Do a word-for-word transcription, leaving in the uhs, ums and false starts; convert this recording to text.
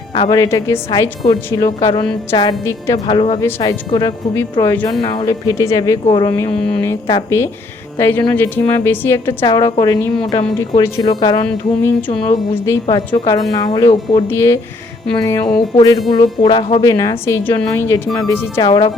আবার এটাকে সাইজ করছিল, কারণ চারদিকটা ভালোভাবে সাইজ করা খুবই প্রয়োজন, না হলে ফেটে যাবে গরমে উনুনে তাপে। তাই জন্য জেঠিমা বেশি একটা চাওড়া করেনি, মোটামুটি করেছিল, কারণ ধুমহীন চুনো বুঝতেই পারছো, কারণ না হলে ওপর দিয়ে মানে ওপরেরগুলো পোড়া হবে না, সেই জন্যই জেঠিমা বেশি চাওড়া।